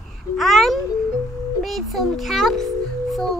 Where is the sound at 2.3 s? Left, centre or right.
Centre.